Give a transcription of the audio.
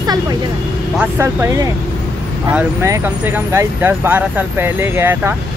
साल पहले। 5 साल पहले। और मैं कम से कम गाइस 10-12 साल पहले गया था।